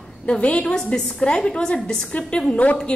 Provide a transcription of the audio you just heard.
The way it was described, it was a descriptive note given.